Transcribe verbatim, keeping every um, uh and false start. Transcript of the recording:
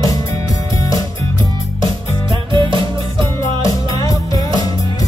Standing in the sunlight laughing.